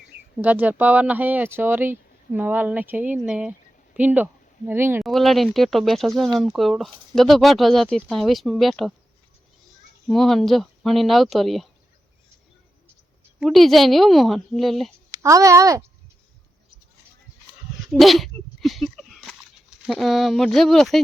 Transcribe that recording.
ગાજર પાવાના હે, ચોરી એમાં વાલ નાખે ઈ ને ભીંડો ને રીંગણ. ઓલાડીને ટેટો બેઠો જો, નનકો એવડો ગધો પાટવા જતી ત્યાં વીસમાં બેઠો. મોહન જો ભણીને આવતો રહ્યો. ઉડી જાય ને એવું મોહન. લે લે, આવે આવે. મોટ જબરો થઈ.